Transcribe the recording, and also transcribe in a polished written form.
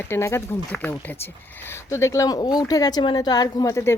4টে নাগাদ ঘুম থেকে উঠেছে। তো দেখলাম ও উঠে গেছে মানে তো আর ঘুমাতে দেবে।